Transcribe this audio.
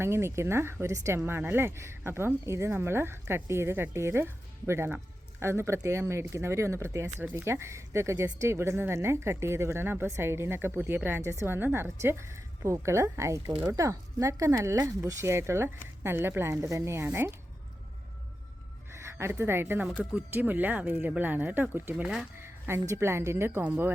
ഉണങ്ങി നിൽക്കുന്ന ഒരു സ്റ്റെമ്മാണല്ലേ. അപ്പം ഇത് നമ്മൾ കട്ട് ചെയ്ത് കട്ട് ചെയ്ത് വിടണം. അതൊന്ന് പ്രത്യേകം മേടിക്കുന്നവർ ഒന്ന് പ്രത്യേകം ശ്രദ്ധിക്കുക. ഇതൊക്കെ ജസ്റ്റ് ഇവിടുന്ന് തന്നെ കട്ട് ചെയ്ത് വിടണം. അപ്പോൾ സൈഡിൽ നിന്നൊക്കെ പുതിയ ബ്രാഞ്ചസ് വന്ന് നിറച്ച് പൂക്കൾ ആയിക്കോളൂ കേട്ടോ. ഇതൊക്കെ നല്ല ബുഷിയായിട്ടുള്ള നല്ല പ്ലാന്റ് തന്നെയാണ്. അടുത്തതായിട്ട് നമുക്ക് കുറ്റിമുല്ല അവൈലബിൾ ആണ് കേട്ടോ. കുറ്റിമുല്ല 5 പ്ലാന്റിന്റെ കോംബോ.